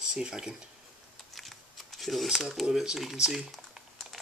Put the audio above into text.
See if I can fiddle this up a little bit so you can see.